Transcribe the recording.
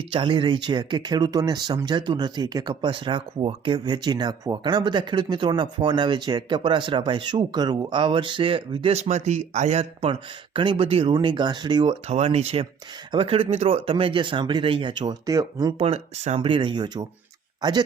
ચાલી રહી છે કે ખેડૂતોને સમજાતું નથી કે કપાસ રાખવો કે વેચી નાખવો. ઘણા બધા ખેડૂત મિત્રોના ફોન આવે છે કે પરાશરાભાઈ, શું કરવું? આ વર્ષે વિદેશમાંથી આયાત પણ ઘણી બધી રૂની ગાંસડીઓ થવાની છે. હવે ખેડૂત મિત્રો, તમે જે સાંભળી રહ્યા છો તે હું પણ સાંભળી રહ્યો છું. આજે.